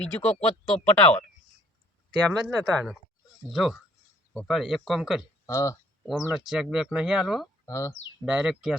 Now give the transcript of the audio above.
બીજું કોક હોત તો પટાવત. તેમ જ ને તાણ. જો ગોપાલ, એક કામ કર. હા. ઓમનો ચેક બેક નહીં આલવો. હા. Direct cash.